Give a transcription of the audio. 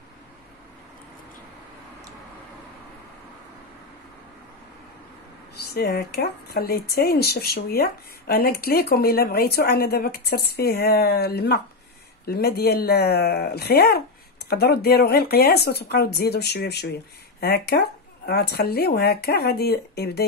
شتي هكا خليه حتى ينشف شوية. أنا قلت لكم الا بغيتو، أنا دابا كثرت فيه الماء ديال الخيار، تقدروا ديروا غير القياس وتبقاو تزيدوا بشوية بشوية. هكا غتخليوه هكا غادي يبدا.